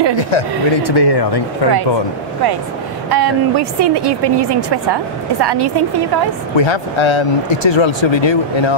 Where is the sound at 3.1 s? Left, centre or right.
Right.